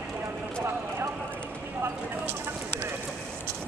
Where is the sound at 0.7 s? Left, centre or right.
Right.